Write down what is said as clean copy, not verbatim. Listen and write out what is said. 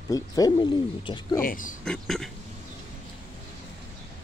Family, you just go. Yes.